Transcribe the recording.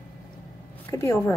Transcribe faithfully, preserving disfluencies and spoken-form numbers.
Could be over.